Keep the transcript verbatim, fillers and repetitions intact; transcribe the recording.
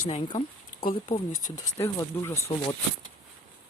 Ніжненька, коли повністю достигла, дуже солодка.